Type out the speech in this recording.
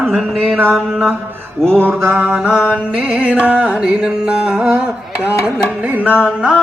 நன்னே நான்னா ஓர்தானே நானே நன்னா தானே நன்னே நான்னா.